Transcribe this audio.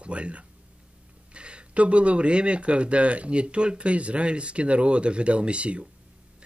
Буквально. То было время, когда не только израильский народ ожидал Мессию.